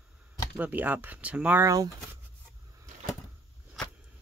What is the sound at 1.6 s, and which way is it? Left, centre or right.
Speech, right.